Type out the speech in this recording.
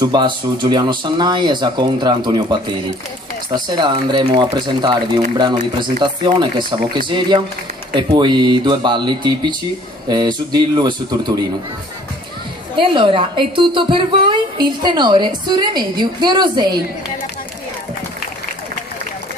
Su bassu Giuliano Sannai e sa contra Antonio Pateri. Stasera andremo a presentarvi un brano di presentazione che è Sa Voche Seria e poi due balli tipici, su Dillu e su Turturinu. E allora è tutto per voi il tenore su Remediu de Orosei.